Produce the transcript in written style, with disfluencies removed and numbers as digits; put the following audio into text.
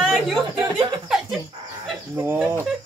No.